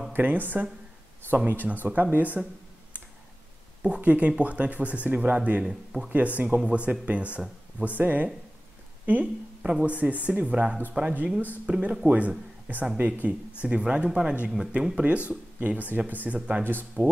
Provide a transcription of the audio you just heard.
Crença somente na sua cabeça. Por que que é importante você se livrar dele? Porque assim como você pensa, você é. E para você se livrar dos paradigmas, primeira coisa é saber que se livrar de um paradigma tem um preço, e aí você já precisa estar disposto.